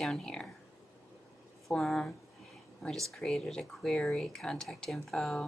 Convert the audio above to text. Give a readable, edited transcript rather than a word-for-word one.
Down here, form, we just created a query, contact info.